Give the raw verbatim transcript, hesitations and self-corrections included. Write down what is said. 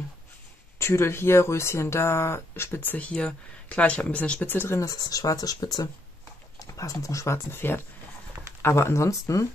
Tüdel hier, Röschen da, Spitze hier. Klar, ich habe ein bisschen Spitze drin, das ist eine schwarze Spitze, passend zum schwarzen Pferd. Aber ansonsten